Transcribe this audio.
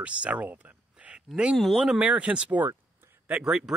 Several of them. Name one American sport that Great Britain